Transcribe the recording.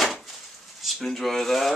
Spin dry that.